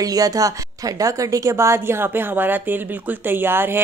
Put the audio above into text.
लिया था। ठंडा करने के बाद यहाँ पे हमारा तेल बिल्कुल तैयार है।